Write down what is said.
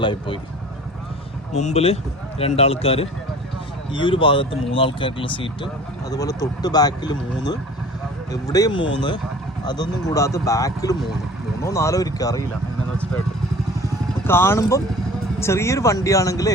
പോയി. മുമ്പിൽ രണ്ടാൾക്കാർ, ഈ ഒരു ഭാഗത്ത് മൂന്നാൾക്കാർക്കുള്ള സീറ്റ്, അതുപോലെ തൊട്ട് ബാക്കിൽ മൂന്ന്, എവിടെയും മൂന്ന്, അതൊന്നും കൂടാതെ ബാക്കിൽ മൂന്ന്, മൂന്നോ നാലോ എനിക്ക് അറിയില്ല എങ്ങനെയാണെന്ന് വെച്ചിട്ടായിട്ട്. കാണുമ്പം ചെറിയൊരു വണ്ടിയാണെങ്കിൽ.